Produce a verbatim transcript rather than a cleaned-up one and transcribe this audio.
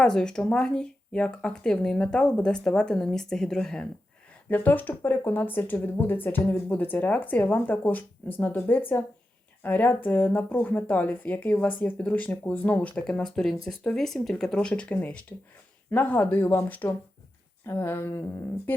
Показую, що магній як активний метал буде ставати на місце гідрогену. Для того, щоб переконатися, чи відбудеться, чи не відбудеться реакція, вам також знадобиться ряд напруг металів, який у вас є в підручнику, знову ж таки на сторінці сто вісім, тільки трошечки нижче. Нагадую вам, що ем,